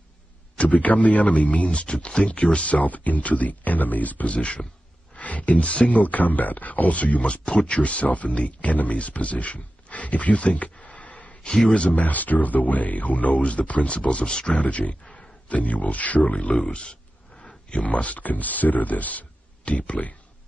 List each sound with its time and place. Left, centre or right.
0.6 s speech: left
4.3 s speech: left
7.4 s speech: left
11.4 s speech: centre
11.9 s speech: left
14.5 s speech: left
16.5 s a sound: left
17.6 s speech: left